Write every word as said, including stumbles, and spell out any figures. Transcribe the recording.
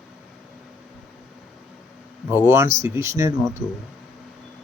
ভগবান শ্রীকৃষ্ণের মতো।